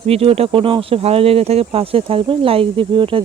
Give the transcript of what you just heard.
ভিডিওটা কোনো অংশে ভালো লেগে থাকে পাশে থাকবেন, লাইক দিয়ে ভিডিওটা।